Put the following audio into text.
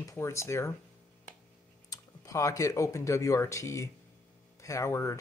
Ports there. Pocket OpenWRT powered